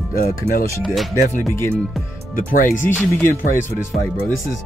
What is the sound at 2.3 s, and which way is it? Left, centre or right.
Speech, left.